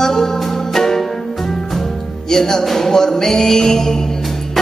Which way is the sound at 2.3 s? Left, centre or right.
Centre.